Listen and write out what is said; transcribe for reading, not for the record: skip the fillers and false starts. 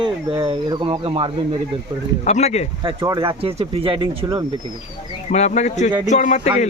এরকম আমাকে মারবে, মেরে বের করে দেবে। আপনাকে? হ্যাঁ, চড় যাচ্ছে এসে প্রিজাইডিং ছিল, আমি বেঁচে গেছি। মানে আপনাকে চড় মারতে গেল।